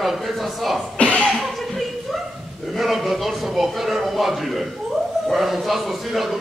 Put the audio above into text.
Alteța sa. Ce face prințul? E nerăbdător să vă ofere omagiile. Voi anunța sosirea.